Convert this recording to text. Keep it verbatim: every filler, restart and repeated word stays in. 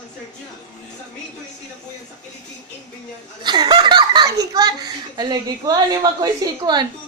Concert niya. Sa May twenty na po yan sa Kiliking in Biñan. Gikuan. Ala, gikuan ni Makoy si Kuan.